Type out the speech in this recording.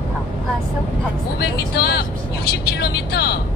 과속 단속에 500m 앞 60km.